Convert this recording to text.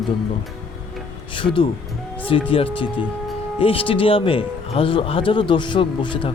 জন্য। শুধু স্মৃতি আর স্মৃতি। এই স্টেডিয়ামে হাজারো দর্শক বসে থাকত।